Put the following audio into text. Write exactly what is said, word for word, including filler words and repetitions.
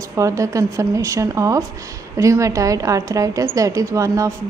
For the confirmation of rheumatoid arthritis, that is one of.